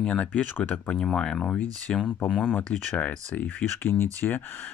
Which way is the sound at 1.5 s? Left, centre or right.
Left.